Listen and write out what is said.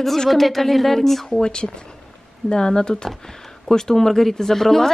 Игрушками вот это календарь не хочет. Да, она тут кое-что у Маргариты забрала.